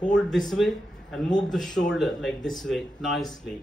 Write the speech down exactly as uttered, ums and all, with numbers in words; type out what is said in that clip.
Hold this way and move the shoulder like this way nicely.